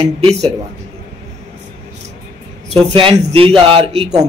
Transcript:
And disadvantages. So friends, these are